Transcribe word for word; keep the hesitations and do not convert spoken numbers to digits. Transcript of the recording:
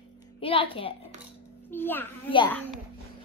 You like it? Yeah. Yeah.